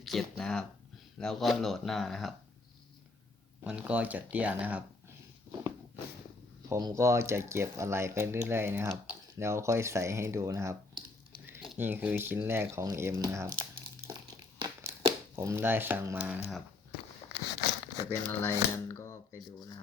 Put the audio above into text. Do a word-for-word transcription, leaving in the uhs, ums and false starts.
เจ็ดนะครับ แล้วก็โหลดหน้านะครับ มันก็จะเตี้ยนะครับ ผมก็จะเก็บอะไรไปเรื่อยๆนะครับ แล้วค่อยใส่ให้ดูนะครับ นี่คือชิ้นแรกของ M นะครับ ผมได้สั่งมานะครับ จะเป็นอะไรกันก็ไปดูนะครับ